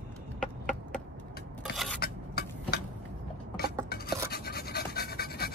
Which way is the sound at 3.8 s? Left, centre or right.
Left.